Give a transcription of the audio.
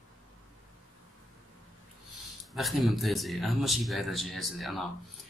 دخنة ممتازة. أهم شيء بهذا الجهاز اللي أنا.